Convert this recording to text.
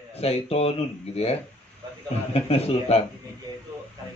Syaitonun gitu ya. Sultan. Di media itu.